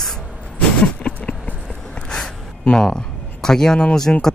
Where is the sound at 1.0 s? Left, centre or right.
Left.